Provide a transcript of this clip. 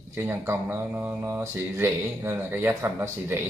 Cái nhân công nó sẽ rẻ nên là cái giá thành nó sẽ rẻ.